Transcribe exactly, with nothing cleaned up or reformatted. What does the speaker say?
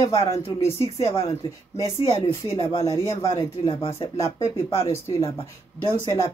Va rentrer, le succès va rentrer. Mais s'il y a le feu là-bas, là, rien va rentrer là-bas. La paix ne peut pas rester là-bas. Donc c'est la